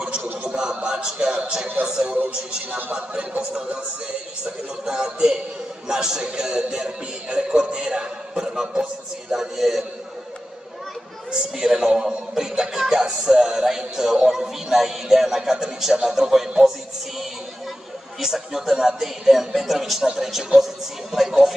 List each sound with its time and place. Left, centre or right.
0.0 s a sound: right
0.8 s a man's voice: centre
1.9 s music: centre
2.7 s a man's voice: right
4.8 s music: centre
5.9 s a man's voice: centre
9.3 s music: centre
11.5 s music: centre
18.2 s music: centre
20.5 s a woman's voice: centre